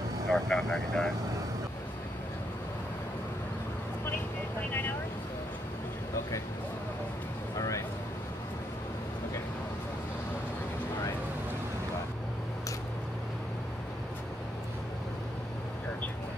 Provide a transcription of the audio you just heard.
Northbound 99. 22, 29 hours. Okay. All right. Okay. All right. Bye.